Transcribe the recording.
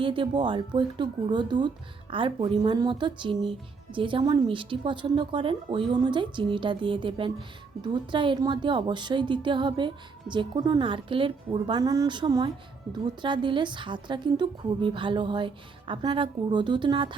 দিয়ে দেবো অল্প একটু গুঁড়ো দুধ আর পরিমাণ মতো চিনি। যে যেমন মিষ্টি পছন্দ করেন ওই অনুযায়ী চিনিটা দিয়ে দেবেন। দুধটা এর মধ্যে অবশ্যই দিতে হবে। যে কোনো নারকেলের পুর বানানোর সময় দুধটা দিলে স্বাদটা কিন্তু খুবই ভালো হয়। আপনারা গুঁড়ো দুধ না।